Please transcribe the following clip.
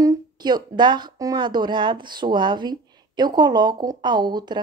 Que eu dar uma dourada suave, eu coloco a outra.